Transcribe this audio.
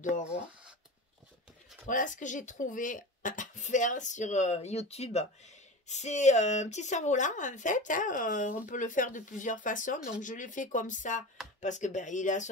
D'or. Voilà ce que j'ai trouvé à faire sur YouTube. C'est un petit cerf-volant en fait, hein, on peut le faire de plusieurs façons. Donc je l'ai fait comme ça parce que ben, il a